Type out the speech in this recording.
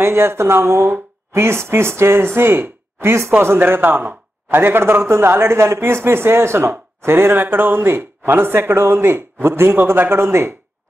ఏం చేస్తున్నాము? Piece piece చేసి పీస్ కోసం తిరుగుతా ఉన్నాం. అది ఎక్కడ దొరుకుతుంది? ఆల్రెడీ దాన్ని పీస్ పీస్ చేసేస్తున్నాం. శరీరం ఎక్కడో ఉంది, మనస్సు ఎక్కడో ఉంది, బుద్ధి ఇంకొక దగ్గర ఉంది.